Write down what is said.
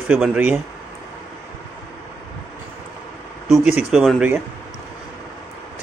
पे बन रही है, 2 की 6 पे बन रही है।